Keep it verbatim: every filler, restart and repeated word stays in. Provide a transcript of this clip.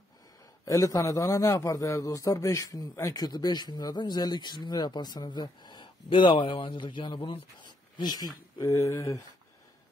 elli tane dana ne yapar değerli dostlar? beş bin, en kötü beş bin liradan yüz elli iki yüz bin lira yapar senede. Bedava hayvancılık yani, bunun hiçbir e,